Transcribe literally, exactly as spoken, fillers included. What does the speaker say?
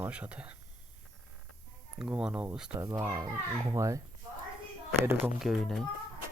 আমার সাথে ঘুমানো অবস্থায় বা ঘুমায় এরকম কেউই নাই।